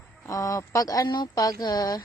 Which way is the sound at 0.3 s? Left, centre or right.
Left.